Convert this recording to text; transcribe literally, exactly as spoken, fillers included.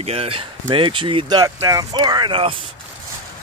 Guys, make sure you duck down far enough.